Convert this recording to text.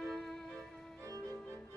(no speech)